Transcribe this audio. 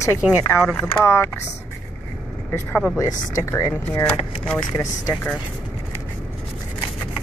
Taking it out of the box. There's probably a sticker in here. I always get a sticker.